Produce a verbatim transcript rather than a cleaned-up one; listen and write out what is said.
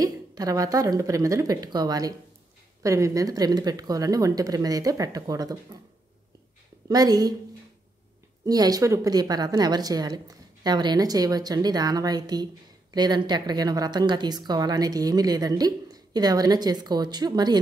తర్వాత రెండు ప్రమిదలు పెట్టుకోవాలి. ప్రమిద మీద ప్రమిద పెట్టుకోవాలండి, ఒంటి ప్రమిద అయితే పెట్టకూడదు. మరి ఈ ఐశ్వర్య ఉప్పు దీపారాధన ఎవరు చేయాలి? ఎవరైనా చేయవచ్చండి. ఇది ఆనవాయితీ లేదంటే ఎక్కడికైనా వ్రతంగా తీసుకోవాలనేది ఏమీ లేదండి. ఇది ఎవరైనా చేసుకోవచ్చు. మరి.